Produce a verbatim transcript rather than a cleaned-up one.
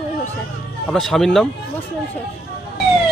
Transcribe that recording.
শেখ। আপনার স্বামীর নাম? মুসলিম শেখ।